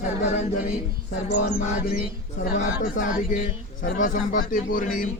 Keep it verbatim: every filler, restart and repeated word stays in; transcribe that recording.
సర్వరంజని సర్వోన్మాదిని సర్వార్థ సాధికే సర్వసంపత్తి Purni.